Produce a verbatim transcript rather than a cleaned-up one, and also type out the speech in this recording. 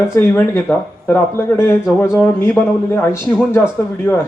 Event घेता तर आपल्याकडे जवळजवळ मी बनवलेले ऐंशीहून जास्त व्हिडिओ.